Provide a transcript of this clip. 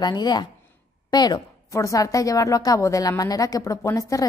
Gran idea, pero forzarte a llevarlo a cabo de la manera que propone este